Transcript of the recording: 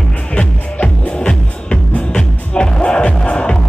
(no speech)